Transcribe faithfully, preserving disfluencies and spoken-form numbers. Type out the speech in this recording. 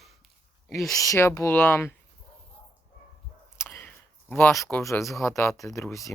І ще була. Важко вже згадати, друзі.